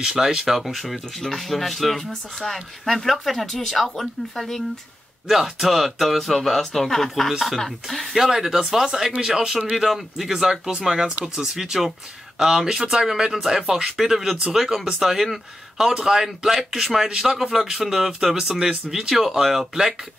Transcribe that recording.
Die Schleichwerbung schon wieder. Schlimm, schlimm, schlimm. Natürlich muss das sein. Mein Blog wird natürlich auch unten verlinkt. Ja, da müssen wir aber erst noch einen Kompromiss finden. Ja, Leute, das war's eigentlich auch schon wieder. Wie gesagt, bloß mal ein ganz kurzes Video. Ich würde sagen, wir melden uns einfach später wieder zurück und bis dahin, haut rein, bleibt geschmeidig, locker flockig von der Hüfte. Bis zum nächsten Video, euer Black.